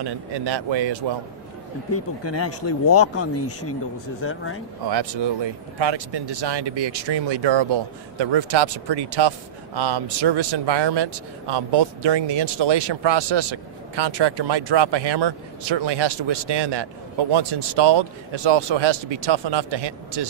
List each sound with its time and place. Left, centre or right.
0.0 s speech: right
1.9 s speech: left
4.8 s speech: right